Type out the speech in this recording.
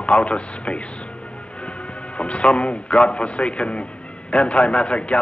Outer space. From some godforsaken antimatter galaxy.